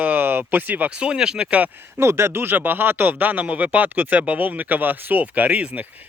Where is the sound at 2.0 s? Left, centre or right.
Right.